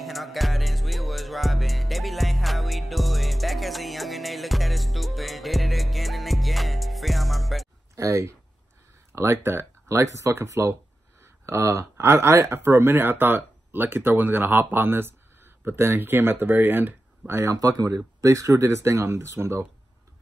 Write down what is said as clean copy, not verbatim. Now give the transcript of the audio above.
And our guidance, we was robbing. They be like how we do it. Back as a young and they looked at us stupid. Did it again and again. Free on my brother. Hey, I like that. I like this fucking flow. I for a minute I thought Lucki Third wasn't gonna hop on this, but then he came at the very end. I'm fucking with it. Big Screw did his thing on this one though.